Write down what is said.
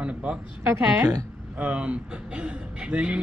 $100. Okay. Then you